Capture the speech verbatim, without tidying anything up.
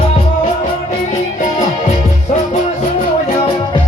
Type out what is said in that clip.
સમસોયા.